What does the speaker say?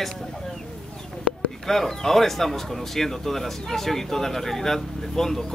Esto. Y claro, ahora estamos conociendo toda la situación y toda la realidad de fondo.